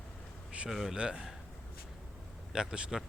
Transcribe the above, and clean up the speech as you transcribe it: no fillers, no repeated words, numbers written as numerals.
Şöyle yaklaşık 4.